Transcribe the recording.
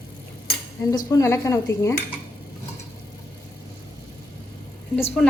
2 spoon விளக்கெண்ணெய் ஊற்றிக்கங்க. 2 spoon.